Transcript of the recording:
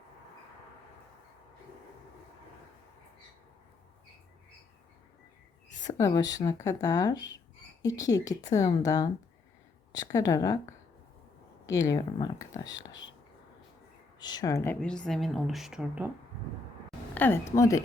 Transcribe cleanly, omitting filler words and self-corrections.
Sıra başına kadar 2 2 tığımdan çıkararak geliyorum arkadaşlar. Şöyle bir zemin oluşturdum. Evet, model.